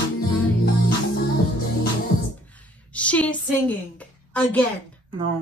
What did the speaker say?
She's singing again. No.